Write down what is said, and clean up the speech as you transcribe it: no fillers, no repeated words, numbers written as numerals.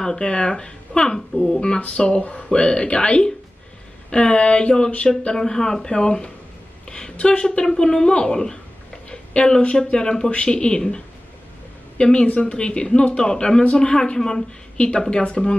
Här shampoo massage grej. Jag köpte den här på, tror jag köpte den på Normal. Eller köpte jag den på Shein. Jag minns inte riktigt, något av det. Men såna här kan man hitta på ganska många.